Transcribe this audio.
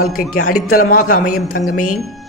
வாழ்க்கைக்கு அடித்தளமாக அமையும் தங்கமே.